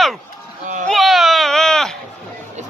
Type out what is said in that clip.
Whoa!